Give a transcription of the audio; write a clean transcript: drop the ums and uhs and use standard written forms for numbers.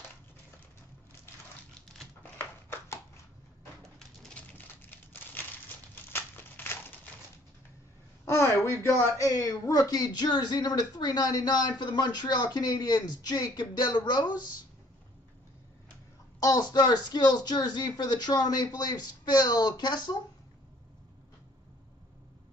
All right, we've got a rookie jersey number to 399 for the Montreal Canadiens, Jacob De La Rose. All-Star Skills jersey for the Toronto Maple Leafs, Phil Kessel.